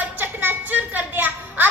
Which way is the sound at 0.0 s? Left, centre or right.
Right.